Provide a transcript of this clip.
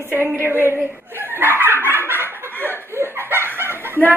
Sangre verde. No.